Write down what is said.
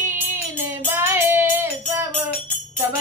बहे सब। तब।